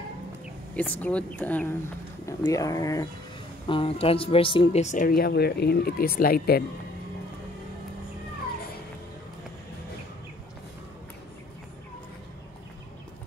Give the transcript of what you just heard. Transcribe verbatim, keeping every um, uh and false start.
It's good. Uh, we are uh, transversing this area wherein it is lighted.